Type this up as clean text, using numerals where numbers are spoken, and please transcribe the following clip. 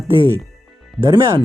ते. दरम्यान.